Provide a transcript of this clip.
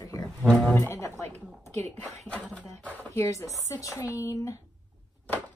Here. I'm gonna end up like getting out of the, here's a citrine.